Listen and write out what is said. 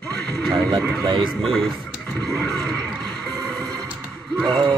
Try to let the blaze move. Oh.